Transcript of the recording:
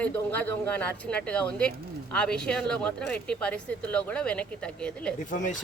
దొంగ దొంగ అని అరిచినట్టుగా ఉంది. ఆ విషయంలో మాత్రం ఎట్టి పరిస్థితుల్లో కూడా వెనక్కి తగ్గేది లేదు.